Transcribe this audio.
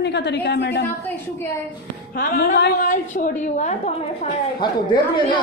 का तरीका है मैडम। आपका इशू क्या है? हमारा मोबाइल चोरी हुआ है तो हम FIR। हाँ तो दे दिए ना।